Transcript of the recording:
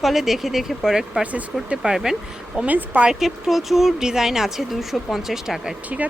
কলে দেখে দেখে প্রোডাক্ট পারচেস করতে পারবেন। ওমেন্স পার্কে প্রচুর ডিজাইন আছে 250 টাকায়, ঠিক আছে।